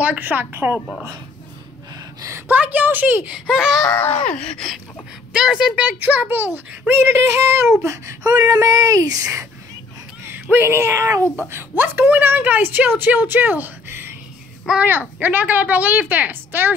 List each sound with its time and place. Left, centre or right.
0.0 s a woman's voice: right
2.2 s a woman's voice: right
2.5 s a woman's voice: right
3.3 s speech: centre
4.4 s a sound: centre
5.3 s speech: centre
5.8 s a woman's voice: right
6.9 s a sound: right
7.8 s speech: right
10.6 s a sound: right
11.4 s a woman's voice: right